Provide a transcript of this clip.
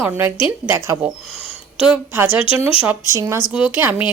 অন্য একদিন দেখাবো। তো ভাজার জন্য সব শিং মাছগুলোকে আমি